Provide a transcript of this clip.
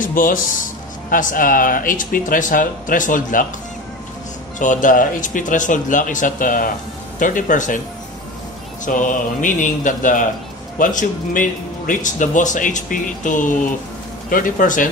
This boss has a HP threshold lock. So the HP threshold lock is at 30%. So meaning that once you reach the boss HP to 30%,